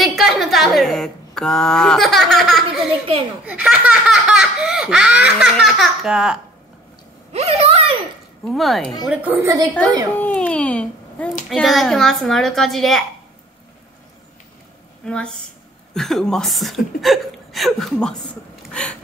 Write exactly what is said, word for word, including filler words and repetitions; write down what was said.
でっかいの食べる。でっか。めっちゃでっかいの。でっか。うまい。うまい。俺こんなでっかいの。いただきます。丸かじで。うます。うます。うます。